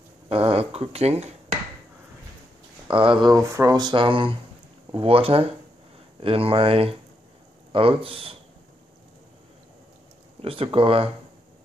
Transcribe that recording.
Cooking. I will throw some water in my oats just to cover.